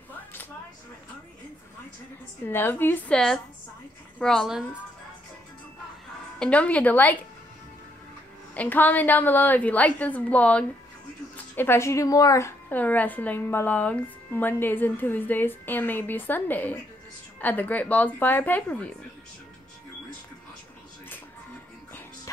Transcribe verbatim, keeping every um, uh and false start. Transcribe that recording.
Love you, Seth Rollins. And don't forget to like and comment down below if you like this vlog. If I should do more wrestling vlogs, Mondays and Tuesdays, and maybe Sunday at the Great Balls of Fire pay-per-view.